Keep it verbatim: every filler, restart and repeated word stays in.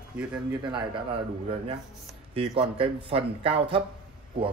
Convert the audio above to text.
Như thế, như thế này đã là đủ rồi nhá. Thì còn cái phần cao thấp của